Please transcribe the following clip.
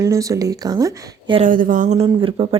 சொல்லியிருக்காங்க. யாராவது வாங்கணும்னு விருப்பப்பட்ட.